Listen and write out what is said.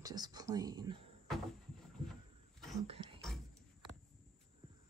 Just plain. Okay.